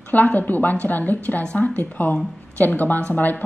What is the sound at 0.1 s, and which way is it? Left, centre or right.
A woman's voice, left.